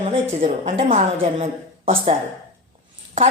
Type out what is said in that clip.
ఎత్తుదురు, అంటే మానవ జన్మ వస్తారు.